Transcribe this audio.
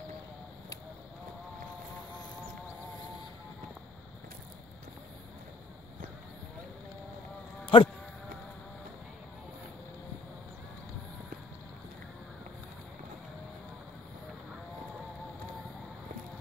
हट।